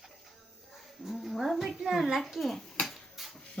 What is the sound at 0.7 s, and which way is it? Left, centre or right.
A child's voice, centre.